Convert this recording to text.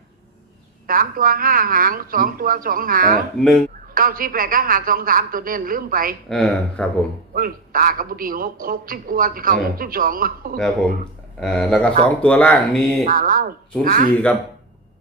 สามตัวห้าหาง สองตัวสองหาง หนึ่ง 948 ก็ 523 ตัวเน้นลืมไป เออครับผม เอ้ย ตากระบุดี 60 กว่าสิเข้า 62 ครับผม แล้วก็สองตัวล่างมี ตาเล่า 04 กับ